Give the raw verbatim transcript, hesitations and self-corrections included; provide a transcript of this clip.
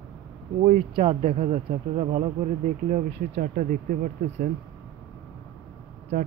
ওই চাঁদ দেখা যাচ্ছে, আপনারা ভালো করে দেখলে অবশ্যই চাঁদটা দেখতে পারতেছেন। চাঁদ।